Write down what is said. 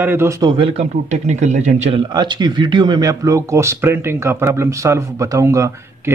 अरे दोस्तों, welcome to technical legend channel. आज की वीडियो में मैं आप लोगों को स्प्रिंटिंग का प्रॉब्लम सॉल्व बताऊंगा कि।